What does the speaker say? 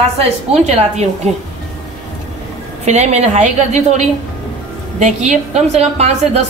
सा स्पून चलाती रहूँगी। फ्लेम मैंने हाई कर दी थोड़ी। देखिए कम से कम 5 से 10।